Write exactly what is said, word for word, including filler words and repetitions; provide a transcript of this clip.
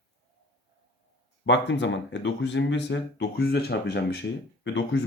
Baktığım zaman e, dokuz yüz yirmi bir ise dokuz yüze çarpacağım bir şeyi ve dokuz yüz.